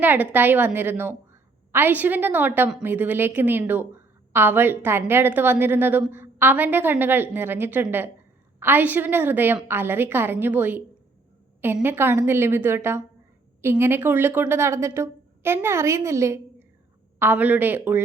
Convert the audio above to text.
അടുത്തായി വന്നിരുന്നു. ഐഷുവിന്റെ നോട്ടം മിതുവിലേക്ക് നീണ്ടു. അവൾ തന്റെ അടുത്ത് വന്നിരുന്നതും അവന്റെ കണ്ണുകൾ നിറഞ്ഞിട്ടുണ്ട്. ഐഷുവിന്റെ ഹൃദയം അലറി കരഞ്ഞുപോയി. എന്നെ കാണുന്നില്ലേ മിതുവേട്ടാ? ഇങ്ങനെയൊക്കെ ഉള്ളിക്കൊണ്ട് നടന്നിട്ടും എന്നെ അറിയുന്നില്ലേ? അവളുടെ.